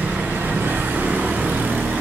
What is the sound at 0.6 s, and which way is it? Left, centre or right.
Vehicle, right.